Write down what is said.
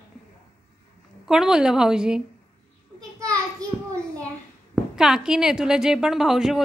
कोण बोललं भाऊजी? ते काकी बोलल्या. काकी नाही, तुला जे पण भाऊजी.